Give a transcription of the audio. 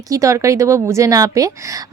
কী তরকারি দেবো বুঝে না পেয়ে।